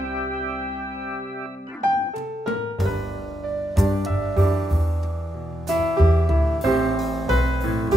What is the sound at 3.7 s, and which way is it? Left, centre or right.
Music, centre.